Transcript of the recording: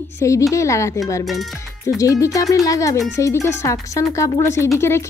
সেই দিকেই লাগাতে পারবেন। তো যেই দিকে আপনি লাগাবেন সেই দিকে সাকশান কাপগুলো সেই দিকে রেখে।